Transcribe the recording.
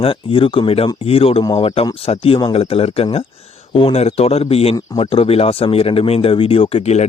இருக்கும் இடம் ஈரோடு மாவட்டம் சத்தியமங்கலத்தில் இருக்குங்க. ஓனர் தொடர்பு எண் மற்றும் விலாசம் இரண்டுமே இந்த வீடியோக்கு கீழே.